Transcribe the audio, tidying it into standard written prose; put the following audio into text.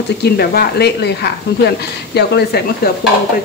จะกินแบบว่าเละเลยค่ะเพื่อนๆเดี๋ยวก็เลยใส่มะเขือพวงลงไป